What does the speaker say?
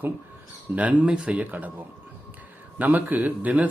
நன்மை செய்ய கடவோம். நமக்கு.